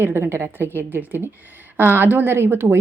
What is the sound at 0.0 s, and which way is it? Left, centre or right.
A woman's voice, right.